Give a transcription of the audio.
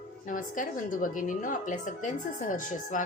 नमस्कार बंधू भगिनींनो, आपल्या सगळ्यांचं सहर्ष स्वागत.